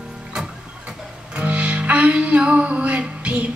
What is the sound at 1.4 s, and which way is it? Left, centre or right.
Music, right.